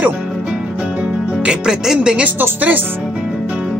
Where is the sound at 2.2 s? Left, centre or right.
Right.